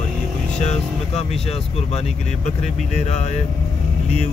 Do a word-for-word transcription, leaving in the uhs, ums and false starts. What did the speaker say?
ये कोई शख्स, मकामी शख्स कुर्बानी के लिए बकरे भी ले रहा है लिए।